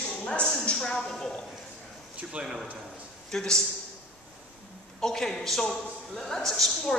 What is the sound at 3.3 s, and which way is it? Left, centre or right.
Speech, centre.